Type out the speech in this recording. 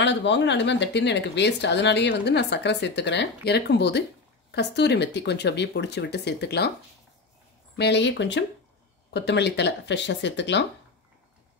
அது வாங்கினாலுமே அந்த டின் எனக்கு வேஸ்ட், அதனாலேயே வந்து நான் சர்க்கரை சேர்த்துக்கிறேன். இறக்கும்போது கஸ்தூரி மெத்தி கொஞ்சம் அப்படியே பொடிச்சு விட்டு சேர்த்துக்கலாம். மேலேயே கொஞ்சம் கொத்தமல்லி தழை ஃப்ரெஷ்ஷாக சேர்த்துக்கலாம்.